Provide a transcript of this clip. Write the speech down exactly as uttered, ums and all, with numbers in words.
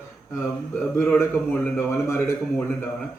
ബ്യൂറോയുടെ ഒക്കെ മുകളിലുണ്ടാവും, അലമാരയുടെ ഒക്കെ മുകളിലുണ്ടാവണം.